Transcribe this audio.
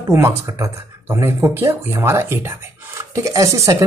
2 marks cut रहा था, तो हमने इनको किया, ये हमारा 8 आ गए, ठीक है। ऐसी सेकंड।